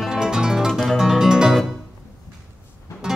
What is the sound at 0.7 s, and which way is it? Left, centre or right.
Music, centre.